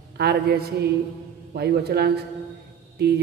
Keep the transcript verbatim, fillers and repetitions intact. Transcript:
R જે છે એ વાયુ અચળાંક, ટી.